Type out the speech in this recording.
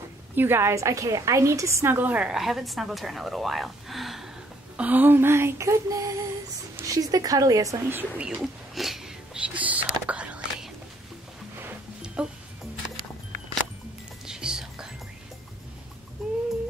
You guys, okay, I need to snuggle her. I haven't snuggled her in a little while. Oh my goodness. She's the cuddliest. Let me show you. She's so cuddly. Oh. She's so cuddly.